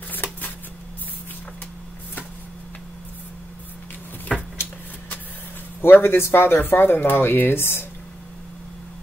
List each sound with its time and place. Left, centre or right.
0.1 s shuffling cards: left
4.3 s a sound: centre
5.8 s speech: left